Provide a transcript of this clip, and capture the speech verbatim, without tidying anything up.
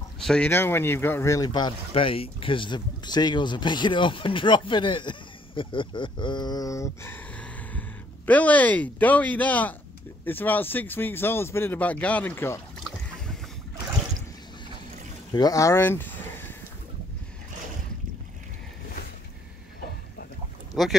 So you know when you've got really bad bait because the seagulls are picking it up and dropping it. Billy, don't eat that. It's about six weeks old. It's been in the back garden cut. We got Aaron. Look at